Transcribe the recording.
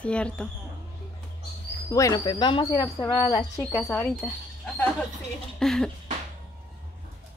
Cierto. Bueno, pues vamos a ir a observar a las chicas ahorita. Sí.